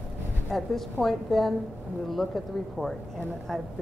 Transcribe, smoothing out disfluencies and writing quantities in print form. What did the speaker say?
At this point then, I'm going to look at the report, and I've